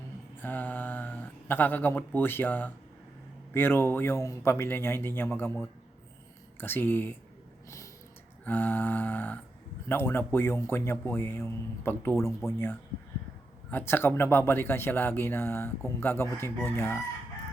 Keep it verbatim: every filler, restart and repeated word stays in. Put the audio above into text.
Uh, nakakagamot po siya, pero yung pamilya niya hindi niya magamot kasi uh, nauna po yung kanya po eh, yung pagtulong po niya. At saka nababalikan siya lagi na kung gagamutin po niya.